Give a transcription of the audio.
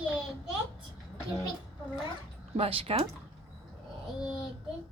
Yengeç, köpek balığı. Başka? Yengeç.